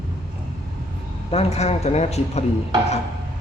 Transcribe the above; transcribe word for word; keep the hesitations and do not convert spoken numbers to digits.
ด้านข้างจะแนบชิดพอดีนะครับ